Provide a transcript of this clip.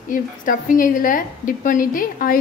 ஸ்டஃபிங்கை இதில் டிப் பண்ணிவிட்டு ஆயில்.